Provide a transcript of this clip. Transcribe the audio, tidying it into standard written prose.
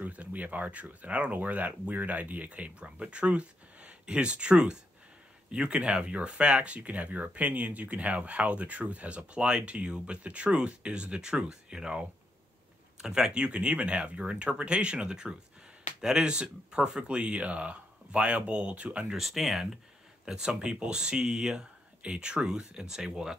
Truth and we have our truth. And I don't know where that weird idea came from, but truth is truth. You can have your facts, you can have your opinions, you can have how the truth has applied to you, but the truth is the truth, you know. In fact, you can even have your interpretation of the truth. That is perfectly viable to understand that some people see a truth and say, well,